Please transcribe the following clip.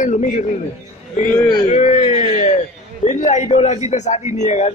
Lu minggir dulu. Inilah idola kita saat ini ya kan.